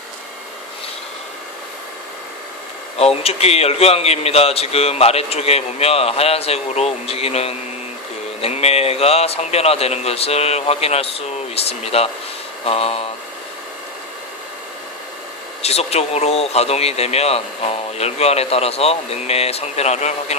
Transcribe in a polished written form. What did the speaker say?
응축기 열교환기입니다. 지금 아래쪽에 보면 하얀색으로 움직이는 그 냉매가 상변화되는 것을 확인할 수 있습니다. 지속적으로 가동이 되면 열교환에 따라서 냉매 상변화를 확인할